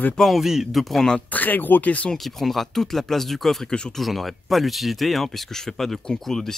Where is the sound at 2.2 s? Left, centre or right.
Centre.